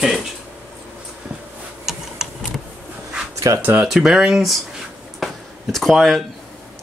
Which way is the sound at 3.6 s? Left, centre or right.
Right.